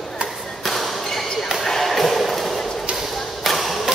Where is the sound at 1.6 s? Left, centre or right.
Centre.